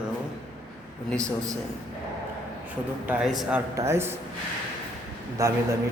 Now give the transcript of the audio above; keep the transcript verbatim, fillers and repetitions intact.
নিচেও সেম, শুধু টাইলস আর টাইলস, দামি দামি।